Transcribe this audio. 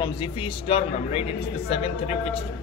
From xiphisternum, right? It is the seventh rib which